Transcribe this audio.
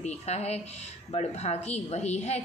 देखा है, बड़भागी वही है।